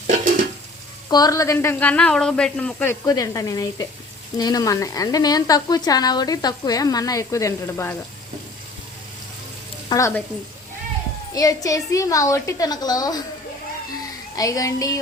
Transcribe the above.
కూరలు తింటాం కన్నా ఉడకబెట్టిన ముక్కలు ఎక్కువ తింటాను నేనైతే. నేను మన అంటే నేను తక్కువ, చాలా ఒకటి తక్కువే, మన ఎక్కువ తింటాడు బాగా ఉడకబెట్టింది. ఇవి వచ్చేసి మా ఒట్టి తునకలు. అయిగండి.